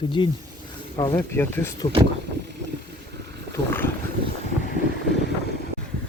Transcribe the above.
Сидінь, але п'ятиступка. Тур.